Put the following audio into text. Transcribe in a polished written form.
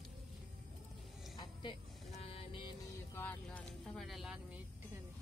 అట్టే నేను ఈ కార్లు అంతా పడేలాగా నీట్గా.